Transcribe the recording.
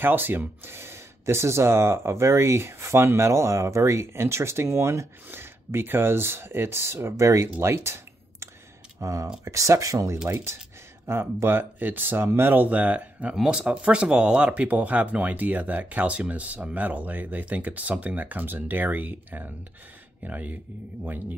Calcium. This is a very fun metal, a very interesting one, because it's very light, exceptionally light, but it's a metal that first of all, a lot of people have no idea that calcium is a metal. They think it's something that comes in dairy, and you know, when